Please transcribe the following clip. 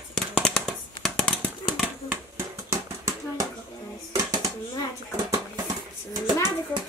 Magical place. Magical place. Magical.